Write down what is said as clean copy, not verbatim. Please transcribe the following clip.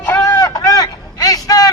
Çöplük.